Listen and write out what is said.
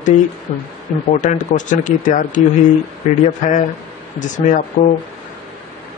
ही important question की तैयार की हुई PDF है, जिसमें आपको।